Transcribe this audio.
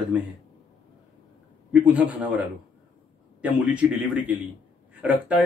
में है. मी पुन्हा भानावर आलो. त्या मुलीची डिलिव्हरी केली. रक्ताळ.